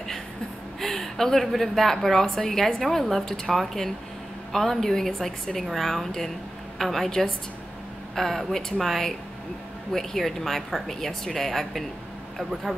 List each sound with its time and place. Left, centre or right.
0.7 s a woman's voice: centre